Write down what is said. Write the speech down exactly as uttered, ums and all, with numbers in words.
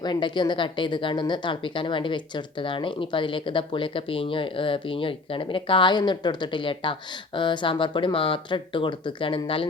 വെണ്ടയ്ക്ക ഒന്ന് കട്ട് ചെയ്ത് ഒന്ന് തിളപ്പിക്കാൻ വേണ്ടി വെച്ചെടുത്തതാണ്. ഇനിയിപ്പോൾ അതിലേക്ക് ഇതാ പുളിയൊക്കെ പിഴിഞ്ഞ് പിഴിഞ്ഞൊഴിക്കുകയാണ്. പിന്നെ കായൊന്നും ഇട്ട് കൊടുത്തിട്ടില്ല കേട്ടോ, സാമ്പാർ പൊടി മാത്രം ഇട്ട് കൊടുത്തിരിക്കുകയാണ്. എന്നാലും.